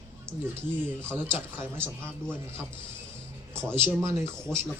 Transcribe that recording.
อยู่ที่เขาจะจัดใครมาให้สัมภาษณ์ด้วยนะครับ ขอให้เชื่อมั่นในโค้ชแล้ว